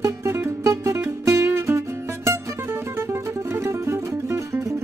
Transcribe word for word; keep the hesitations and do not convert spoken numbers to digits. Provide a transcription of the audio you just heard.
(no speech)